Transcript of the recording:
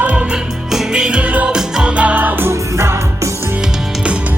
국민으로부터 나온다.